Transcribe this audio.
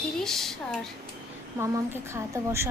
30 আর মামামকে খাওয়াতে বসা।